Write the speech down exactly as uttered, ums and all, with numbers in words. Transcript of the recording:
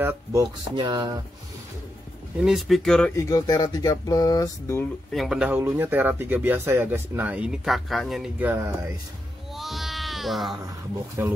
Boxnya. Ini speaker Eagle Terra tiga Plus, dulu yang pendahulunya Terra tiga biasa ya guys. Nah, ini kakaknya nih guys. Wah, boxnya.